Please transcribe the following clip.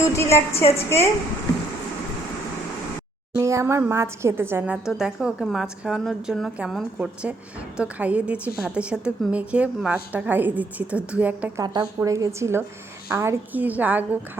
Cutie লাগছে আজকে। মেয়ে আমার মাছ খেতে চায় না, তো দেখো ওকে মাছ খাওয়ানোর জন্য কেমন করছে। তো খাইয়ে দিচ্ছি ভাতের সাথে মেখে মাছটা খাইয়ে দিচ্ছি। তো দু একটা কাটা পড়ে গেছিলো, আর কি রাগ ও।